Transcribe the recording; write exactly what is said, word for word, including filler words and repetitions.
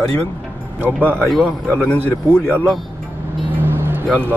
تقريبا. هوبا أيوه، يلا ننزل ال pool، يلا يلا.